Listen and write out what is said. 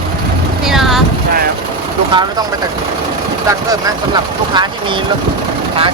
นี่นะคะ ใช่ครับ ลูกค้าไม่ต้องไปติดตั้งเพิ่มนะสำหรับลูกค้าที่มีรถหา